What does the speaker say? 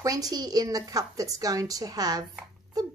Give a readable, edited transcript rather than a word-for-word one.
20 in the cup that's going to have the